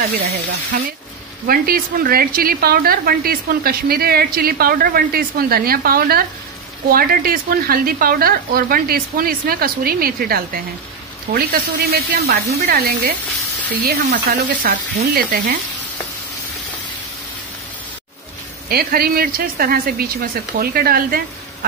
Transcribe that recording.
भी रहेगा। हमें 1 teaspoon red chilli powder, 1 teaspoon Kashmiri red chilli powder, 1 teaspoon धनिया powder, 1/4 teaspoon हल्दी पाउडर और 1 टीस्पून इसमें कसूरी मेथी डालते हैं। थोड़ी कसूरी मेथी हम बाद में भी डालेंगे। तो ये हम मसालों के साथ भून लेते हैं। एक हरी मिर्च है, इस तरह से बीच में से खोल के डाल दें।